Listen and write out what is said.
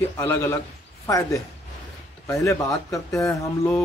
अलग अलग फ़ायदे हैं। तो पहले बात करते हैं हम लोग।